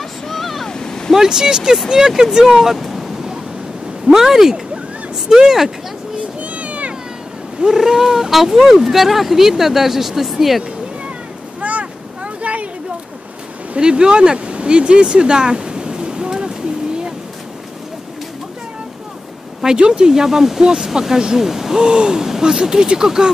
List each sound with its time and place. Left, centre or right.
0.3 s waves: centre
0.7 s a sound: centre
1.1 s speech: centre
4.1 s speech: centre
6.4 s a sound: right
7.6 s speech: centre
11.6 s boat: right
13.7 s speech: right
19.8 s speech: centre